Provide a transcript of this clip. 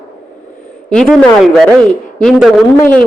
இது நாள் வரை இந்த உண்மையை